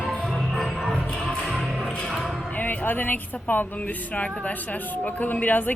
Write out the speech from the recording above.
Evet, Aden'e kitap aldım bir sürü arkadaşlar. Bakalım biraz da.